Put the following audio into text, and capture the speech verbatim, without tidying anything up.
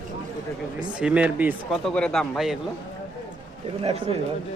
সিমের বীজ কত করে দাম ভাই এগুলো? এগুলো একশো টাকা।